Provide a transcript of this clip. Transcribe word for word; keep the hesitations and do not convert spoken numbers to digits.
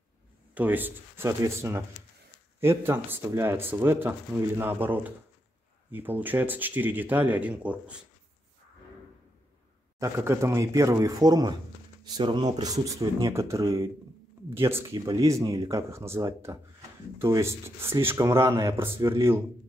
То есть, соответственно, это вставляется в это, ну или наоборот. И получается четыре детали, один корпус. Так как это мои первые формы, все равно присутствуют некоторые детские болезни, или как их назвать-то. То есть слишком рано я просверлил.